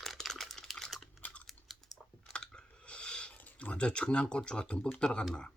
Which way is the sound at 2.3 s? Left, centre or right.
Centre.